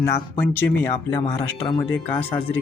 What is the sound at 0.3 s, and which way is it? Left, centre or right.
Speech, centre.